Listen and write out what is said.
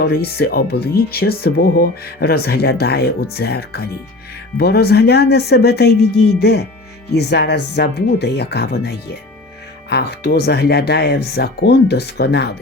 Риси обличчя свого розглядає у дзеркалі, бо розгляне себе та й відійде, і зараз забуде, яка вона є. А хто заглядає в закон досконалий,